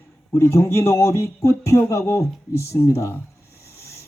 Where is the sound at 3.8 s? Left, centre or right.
Left.